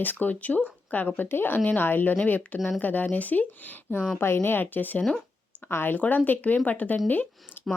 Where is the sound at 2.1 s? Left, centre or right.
Left.